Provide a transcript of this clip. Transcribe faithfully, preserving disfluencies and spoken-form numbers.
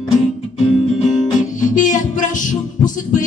Я прошу у судьбы.